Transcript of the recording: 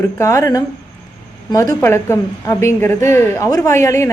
காரணம் மது பழக்கம் அப்படிங்கிறது அவர் வாயாலேயே.